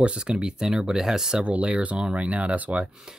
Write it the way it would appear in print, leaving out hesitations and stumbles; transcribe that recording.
Course, it's going to be thinner, but it has several layers on right now. That's why.